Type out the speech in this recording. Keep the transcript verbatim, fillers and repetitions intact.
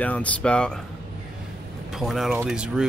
Downspout, pulling out all these roots.